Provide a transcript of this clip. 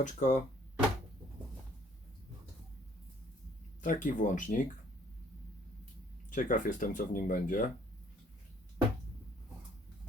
Taki włącznik. Ciekaw jestem, co w nim będzie.